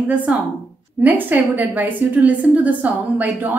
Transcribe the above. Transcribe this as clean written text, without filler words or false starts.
The song. Next, I would advise you to listen to the song by Don.